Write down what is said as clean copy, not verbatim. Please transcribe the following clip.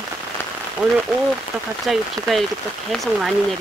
오늘 오후부터 갑자기 비가 이렇게 또 계속 많이 내리.